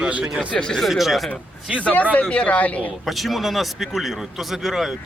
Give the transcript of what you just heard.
Если честно. Всі забрали все, що забирали. було. Почему на нас спекулируют? То забирают,